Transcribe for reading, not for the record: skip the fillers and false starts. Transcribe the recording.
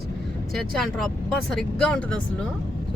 Church అంటారు. అబ్బా సరిగ్గా ఉంటుంది అసలు.